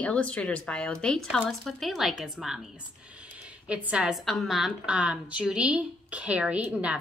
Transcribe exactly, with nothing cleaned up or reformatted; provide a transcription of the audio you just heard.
Illustrator's bio, they tell us what they like as mommies. It says, a mom, um, Judy Carey Nevin.